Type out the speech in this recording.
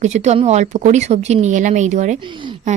কিছু। তো আমি অল্প করেই সবজি নিয়ে এলাম এই দুয়ারে।